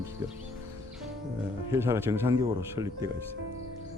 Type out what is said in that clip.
회사가 정상적으로 설립되어 있어요.